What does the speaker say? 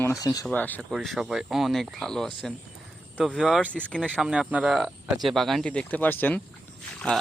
কেমন আছেন সবাই? আশা করি সবাই অনেক ভালো আছেন। তো ভিউয়ার্স, স্ক্রিনের সামনে আপনারা যে বাগানটি দেখতে পাচ্ছেন,